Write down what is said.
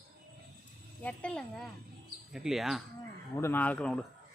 எட்டலைங்க. எட்டலையா? விடு, நான் இருக்கிறேன் விடு.